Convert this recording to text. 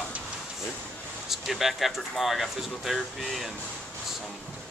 Let's get back after tomorrow. I got physical therapy and some.